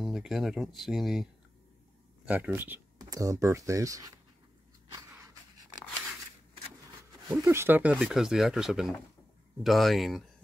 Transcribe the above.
And again, I don't see any actors' birthdays. I wonder if they're stopping that because the actors have been dying.